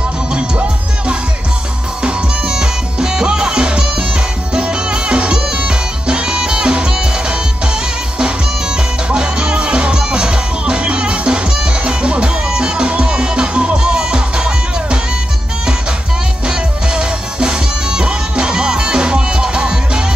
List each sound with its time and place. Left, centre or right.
2.0 s music: right
9.1 s music: right
16.4 s music: right